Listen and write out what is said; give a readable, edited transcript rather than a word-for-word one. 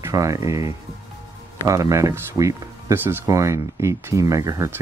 Try a automatic sweep. This is going 18 megahertz.